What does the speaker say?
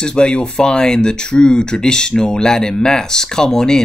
This is where you'll find the true traditional Latin Mass. Come on in.